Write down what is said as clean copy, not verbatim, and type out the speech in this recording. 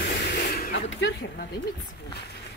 А вот керхер надо иметь свой.